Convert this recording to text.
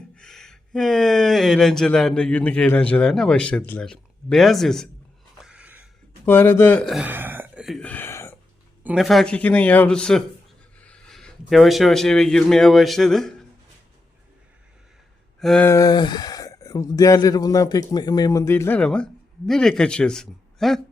Eğlencelerine, günlük eğlencelerine başladılar. Beyaz yüz. Bu arada Neferkiki'nin yavrusu yavaş yavaş eve girmeye başladı. Diğerleri bundan pek memnun değiller ama nereye kaçıyorsun? He?